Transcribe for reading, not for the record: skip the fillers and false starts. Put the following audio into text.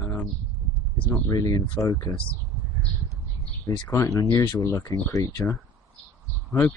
He's not really in focus. He's quite an unusual looking creature. I hope